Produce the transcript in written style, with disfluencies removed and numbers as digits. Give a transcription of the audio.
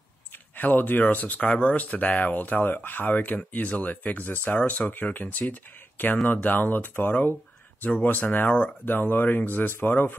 Hello dear subscribers, today I will tell you how you can easily fix this error. So here you can see it, cannot download photo. There was an error downloading this photo.